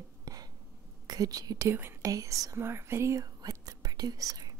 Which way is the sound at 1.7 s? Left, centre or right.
Right.